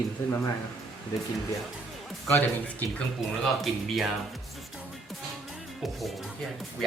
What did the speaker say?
กลิ่นเส้นมาม่าครับเดี๋ยวกินเบียร์ ก็จะมีกลิ่นเครื่องปรุงแล้วก็กลิ่นเบียร์ โอ้โหเหี้ยกู